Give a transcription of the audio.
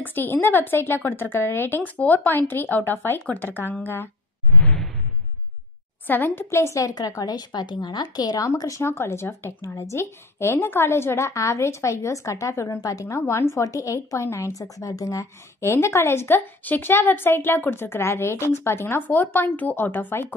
60 இந்த வெப்சைட்டில் கொடுத்துருக்கிற ratings 4.3 out of 5 கொடுத்துருக்காங்க. செவன்த் பிளேஸில் இருக்கிற காலேஜ் பார்த்தீங்கன்னா K Ramakrishna college of technology. இந்த காலேஜோட average 5 years cut off எவ்வளோன்னு பார்த்தீங்கன்னா 148.96 வருதுங்க. இந்த காலேஜுக்கு சிக்ஷா வெப்சைட்டில் கொடுத்துருக்கிற ரேட்டிங்ஸ் பார்த்தீங்கன்னா 4.2 out of 5.